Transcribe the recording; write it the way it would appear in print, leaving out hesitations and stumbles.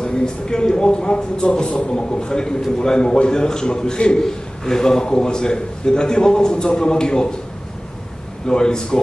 אני מסתכל לראות מה הקבוצות עושות במקום. חלק מכם אולי מורי דרך שמדריכים במקום הזה. לדעתי רוב הקבוצות לא מגיעות לאוהל יזכור.